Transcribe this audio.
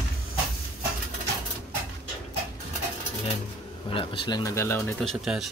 Ayan, wala pa silang nagalaw nito sa chassis.